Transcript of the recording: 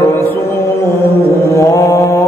Rasulullah.